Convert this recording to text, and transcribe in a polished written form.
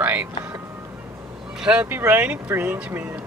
Right. Copyright infringement.